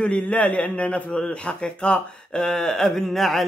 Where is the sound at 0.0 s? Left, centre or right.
Left.